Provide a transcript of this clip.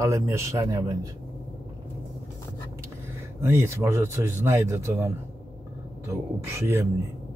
Ale mieszania będzie. No nic, może coś znajdę, to nam to uprzyjemni.